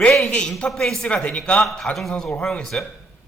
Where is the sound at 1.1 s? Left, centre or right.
Centre.